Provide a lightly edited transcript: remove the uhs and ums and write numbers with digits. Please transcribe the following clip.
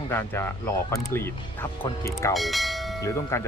ต้องการจะหล่อคอนกรีตทับคอนกรีตเก่า หรือต้องการจะ